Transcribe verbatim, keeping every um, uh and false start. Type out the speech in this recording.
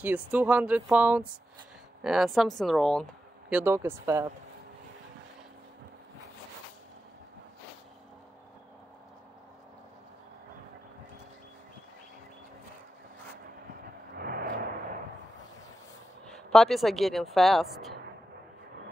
He is two hundred pounds. Uh, something wrong. Your dog is fat. Puppies are getting fast.